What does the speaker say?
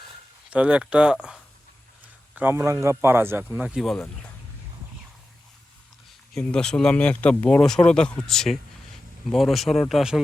তাহলে একটা কামরাঙ্গা পারা যাক, না কি বলেন? কিন্তু আসলে আমি একটা বড় সড়তা খুঁজছি, বড় সড়োটা আসলে।